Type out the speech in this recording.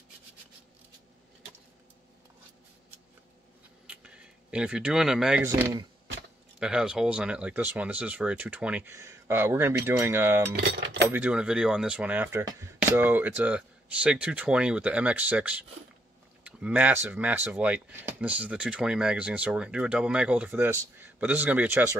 And if you're doing a magazine that has holes in it, like this one, this is for a 220. We're going to be doing, I'll be doing a video on this one after. So it's a SIG 220 with the MX6. Massive, massive light. And this is the 220 magazine, so we're going to do a double mag holder for this. But this is going to be a chest